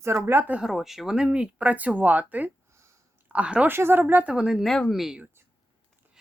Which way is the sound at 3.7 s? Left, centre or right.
Right.